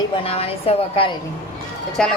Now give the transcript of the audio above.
બનાવવાની છે વઘારેલી. તો ચાલો.